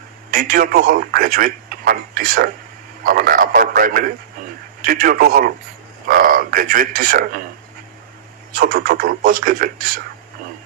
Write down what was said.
দ্বিতীয়টো হ'ল গ্ৰেজুৱেট মানে টিচাৰ, মানে আপাৰ প্ৰাইমেৰী। তৃতীয়টো হ'ল গ্ৰেজুৱেট টিচাৰ। চতুৰ্থটো হ'ল post graduate teacher.